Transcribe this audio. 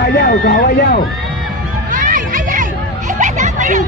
Vô, cậu vô.